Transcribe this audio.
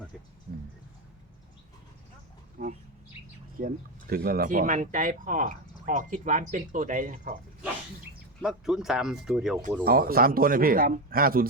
เขียน ถึงแล้วเหรอ ที่พ่อ มั่นใจพ่อ พ่อคิดว่ามันเป็นตัวใดนะพ่อ มัก 03 ตัวเดียวโคโล เอาสามตัวเนี่ยพี่ 503